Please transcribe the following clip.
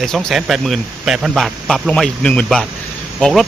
288,000 บาท ปรับลงมาอีก 10,000 บาท ออกรถ